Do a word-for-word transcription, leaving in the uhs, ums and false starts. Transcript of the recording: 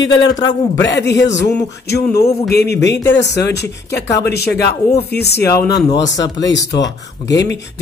E galera, eu trago um breve resumo de um novo game bem interessante que acaba de chegar oficial na nossa Play Store. O game.